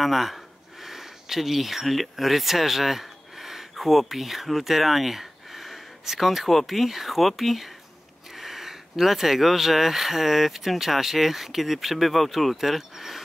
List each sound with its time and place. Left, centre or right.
0.0 s speech: centre